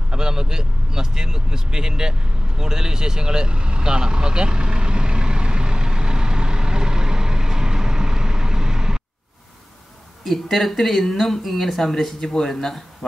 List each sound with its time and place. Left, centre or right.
0.1 s vehicle: centre
10.2 s speech: centre